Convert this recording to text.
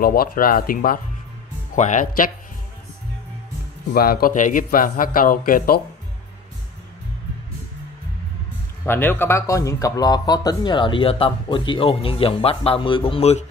Loa Bose ra tiếng bass khỏe chắc và có thể ghép vang hát karaoke tốt. Và nếu các bác có những cặp loa khó tính như là Diatone, Onkyo, những dòng bass 30, 40.